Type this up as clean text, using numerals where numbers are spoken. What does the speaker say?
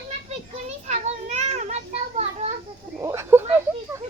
পিকুনি ছাগল না, আমারটাও বড় আছে।